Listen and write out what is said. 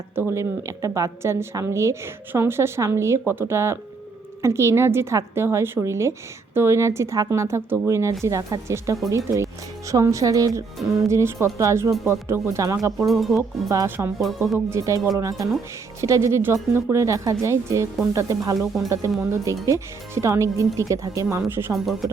থাকতে হলে একটা বাচ্চা সামলিয়ে, সংসার সামলিয়ে কতটা আর কি এনার্জি থাকতে হয় শরীরে। তো এনার্জি থাক না থাক, তবু এনার্জি রাখার চেষ্টা করি। তো এই সংসারের জিনিসপত্র, আসবাবপত্র, জামা কাপড় হোক বা সম্পর্ক হোক, যেটাই বলো না কেন, সেটা যদি যত্ন করে রাখা যায় যে কোনটাতে ভালো কোনটাতে মন্দ দেখবে, সেটা অনেক দিন টিকে থাকে। মানুষের সম্পর্কটা।